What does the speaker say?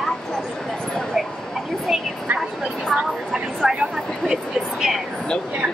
That texture, that's so great. And you're saying it's actually how, I mean, so I don't have to put it to the skin. Nope.